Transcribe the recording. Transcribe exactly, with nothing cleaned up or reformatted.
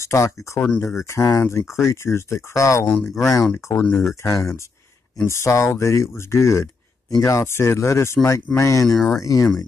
According to their kinds, and creatures that crawl on the ground according to their kinds, and saw that it was good. Then God said, Let us make man in our image.